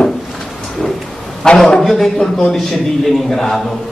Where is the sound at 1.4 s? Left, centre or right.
Centre.